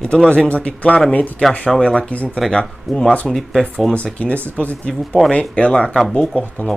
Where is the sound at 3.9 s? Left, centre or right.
Left.